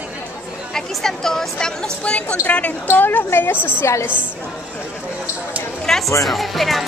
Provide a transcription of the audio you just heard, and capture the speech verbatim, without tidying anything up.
Aquí están todos, nos pueden encontrar en todos los medios sociales. Gracias, Bueno. los esperamos.